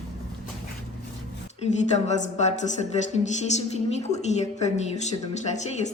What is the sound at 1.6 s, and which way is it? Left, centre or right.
A woman's voice, left.